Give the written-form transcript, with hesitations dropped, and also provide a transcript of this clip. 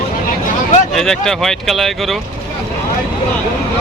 এই যে একটা হোয়াইট কালারের গরু।